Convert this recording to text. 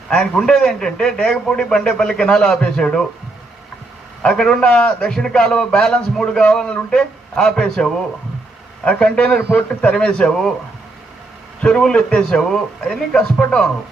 ఆయనకు ఉండేది ఏంటంటే డేగపూడి బండేపల్లి కెనాల్ ఆపేశాడు, అక్కడున్న దక్షిణ కాలువ బ్యాలెన్స్ 3 కావాలంటే ఆపేసావు, ఆ కంటైనర్ పోర్టు తరిమేసావు, చెరువులు ఎత్తేసావు, అవన్నీ కష్టపడ్డావు.